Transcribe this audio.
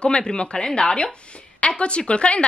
Come primo calendario, eccoci col calendario.